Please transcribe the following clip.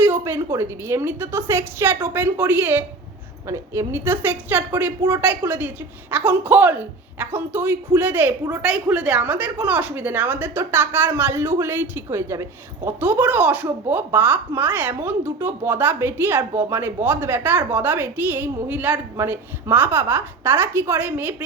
Open করে দিবি। এমনিতে তো sex chat open করিয়ে, মানে এমনিতে সেক্স চ্যাট করিয়ে পুরোটাই খুলে দিয়েছি, এখন খোল, এখন তুই খুলে দে, পুরোটাই খুলে দে, আমাদের কোনো অসুবিধা নেই, আমাদের তো টাকার মাল্লু হলেই ঠিক হয়ে যাবে। কত বড় অসভ্য বাপ মা, এমন দুটো বদা বেটি আর মানে বদ বেটা আর বদা বেটি, এই মহিলার মানে মা বাবা, তারা কি করে মেয়ে।